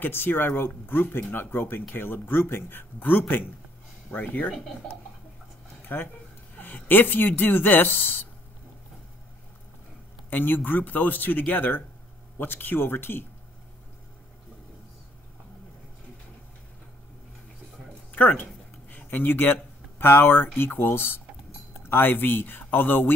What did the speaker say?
Here I wrote grouping, not groping, Caleb. Grouping. Grouping. Right here. Okay. If you do this and you group those two together, what's Q over T? Current. And you get power equals IV. Although we